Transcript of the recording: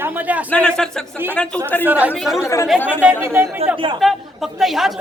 यामध्ये असं नाही, नाही, सर, सर, सरांचं उत्तर येऊ द्या. एक मिनिट, एक मिनिट, एक मिनिट. फक्त फक्त ह्याच.